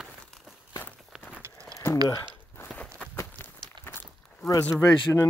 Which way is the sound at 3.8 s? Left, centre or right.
Right.